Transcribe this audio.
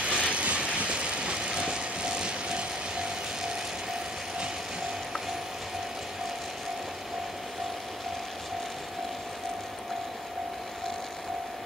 (no speech)